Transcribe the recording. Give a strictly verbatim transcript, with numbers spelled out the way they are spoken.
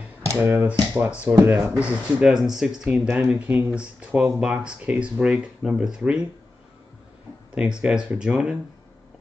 Got another spot sorted out. This is two thousand sixteen Diamond Kings twelve box case break number three. Thanks, guys, for joining.